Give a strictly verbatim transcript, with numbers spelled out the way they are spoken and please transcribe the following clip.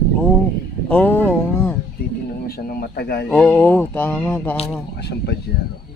Oo. Oo, oo nga. Titingnan mo siya ng matagal. Oo, tama, tama. Mukha siyang Pajero.